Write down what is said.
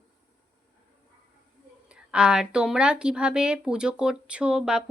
আর তোমরা কিভাবে পুজো করছো বা